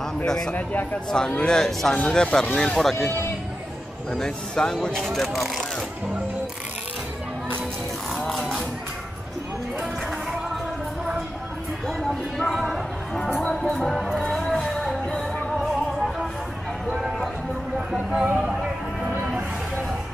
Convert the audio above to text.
Ah, mira, sándwich de pernil por aquí. Venden sándwich de pernil.